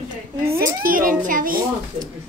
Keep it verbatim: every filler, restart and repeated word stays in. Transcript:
So cute and chubby.